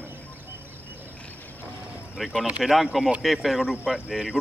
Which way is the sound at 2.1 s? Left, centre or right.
Centre.